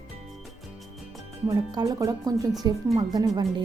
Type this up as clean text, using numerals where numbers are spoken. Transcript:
మునక్కాయలు కూడా కొంచెం సేపు మగ్గనివ్వండి.